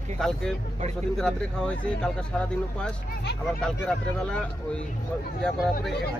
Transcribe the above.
কালকে পরশু দিনকে রাত্রে খাওয়া হয়েছে, কালকে সারাদিন উপাস। আবার কালকে রাত্রেবেলা ওই পূজা করার পরে।